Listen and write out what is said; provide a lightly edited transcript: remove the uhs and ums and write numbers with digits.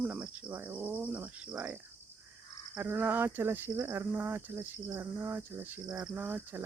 நம சிவாய, ஓம் நம சிவாய. அருணாச்சல சிவ அருணாச்சல சிவ அருணாச்சல சிவ அருணாச்சல.